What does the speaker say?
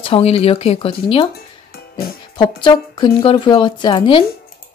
정의를 이렇게 했거든요. 네, 법적 근거를 부여받지 않은